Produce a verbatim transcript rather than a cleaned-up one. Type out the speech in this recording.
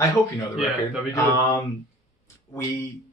I hope you know the record. Yeah, that'd be good. Um, we.